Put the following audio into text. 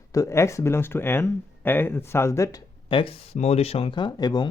তো x belongs to N such that x মৌলিক সংখ্যা এবং